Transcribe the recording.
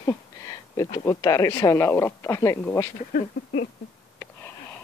Vittu kun tärisee naurattaa niin kovasti.